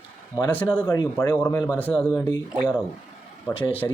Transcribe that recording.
മനസ്സിനത് കഴിയും, പഴയ ഓർമ്മയിൽ മനസ്സ് അത് വേണ്ടി തയ്യാറാകും. പക്ഷേ.